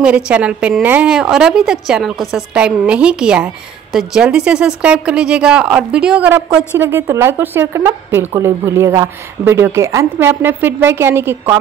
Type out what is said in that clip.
मेरे चैनल पे नए हैं और अभी तक चैनल को सब्सक्राइब नहीं किया है तो जल्दी से सब्सक्राइब कर लीजिएगा और वीडियो अगर आपको अच्छी लगे तो लाइक और शेयर करना बिल्कुल नहीं भूलिएगा। वीडियो के अंत में अपने फीडबैक यानी कि।